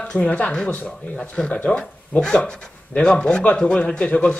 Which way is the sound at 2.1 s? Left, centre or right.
Centre.